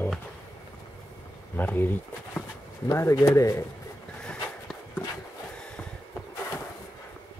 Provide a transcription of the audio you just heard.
Marguerite. Margaret.